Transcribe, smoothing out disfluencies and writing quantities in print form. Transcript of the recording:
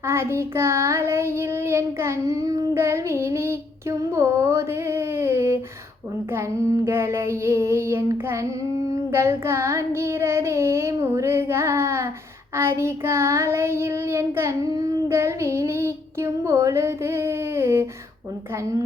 அதிகாலையில் என் கண்கள் விழிக்கும் போது உன் கண்களையே என் கண்கள் காண்கிறதே முருகா. அதிகாலையில் என் கண்கள் விழிக்கும் பொழுது உன் கண்.